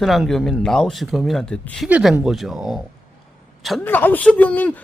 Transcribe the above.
베트남 교민, 라오스 교민한테 튀게 된 거죠. 전 라오스 교민.